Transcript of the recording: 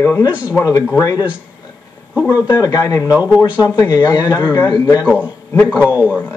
And this is one of the greatest. Who wrote that? A guy named Noble or something? A young guy? Niccol. Niccol.